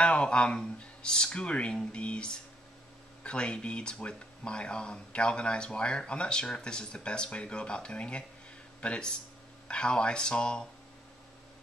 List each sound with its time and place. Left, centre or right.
0.0 s speech: centre